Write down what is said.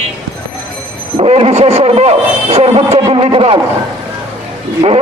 বহির্বিশ্বের সর্বোচ্চ দুর্নীতিবাজ।